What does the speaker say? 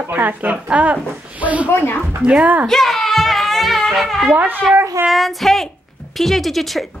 Packing up. Wait, we're going now? Yeah. Yeah! Wash your hands. Hey, PJ, did you